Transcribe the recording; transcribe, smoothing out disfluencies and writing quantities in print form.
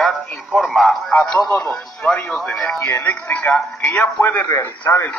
Informa a todos los usuarios de energía eléctrica que ya puede realizar el